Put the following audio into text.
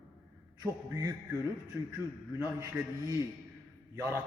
Çok büyük görür çünkü günah işlediği, yarattığı.